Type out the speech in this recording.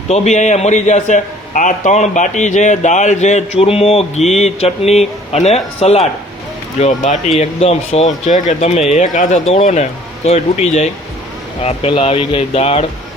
તો બી અહીંયા મળી જશે. આ ત્રણ બાટી છે, દાળ છે, ચૂરમો, ઘી, ચટણી અને સલાડ. જો બાટી એકદમ સોફ્ટ છે કે તમે એક હાથે તોડો ને તોય તૂટી જાય. આ પહેલાં આવી ગઈ દાળ.